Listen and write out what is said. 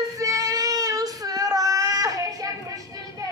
يسرا۔ بے شک مشکل۔